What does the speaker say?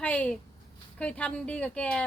ให้เคยทำดีกับแก